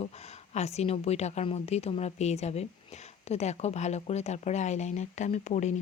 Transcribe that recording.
180-90 টাকার মধ্যেই তোমরা পেয়ে যাবে। তো দেখো ভালো করে তারপরে আইলাইনারটা আমি পরে নিলাম।